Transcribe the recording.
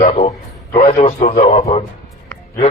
जातो. डोळ्याच्या वस्तीवर जाऊ आपण.